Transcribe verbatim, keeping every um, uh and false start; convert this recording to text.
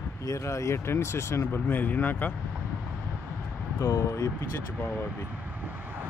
ये रहा, ये ट्रेन स्टेशन है बल्मी अरीना का, तो ये पीछे छुपा हुआ अभी।